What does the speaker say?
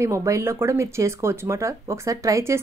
మీ మొబైల్లో కూడా మీరు చేసుకోవచ్చు అన్నమాట. ఒకసారి ట్రై చేసి.